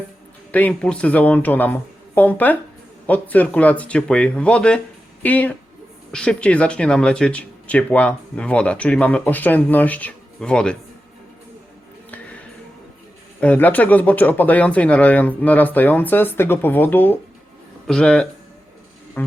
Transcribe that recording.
Te impulsy załączą nam pompę od cyrkulacji ciepłej wody i szybciej zacznie nam lecieć ciepła woda, czyli mamy oszczędność wody. Dlaczego zbocze opadające i narastające? Z tego powodu, że